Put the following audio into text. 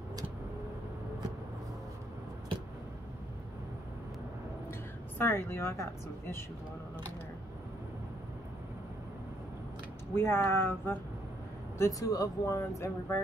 Sorry, Leo, I got some issues going on over here. We have the Two of Wands in reverse.